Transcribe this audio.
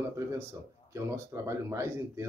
Na prevenção, que é o nosso trabalho mais intenso.